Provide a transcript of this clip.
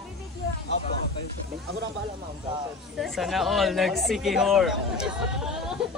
Opo. Ako nang bahala, ma'am. Sana all nagsikihor.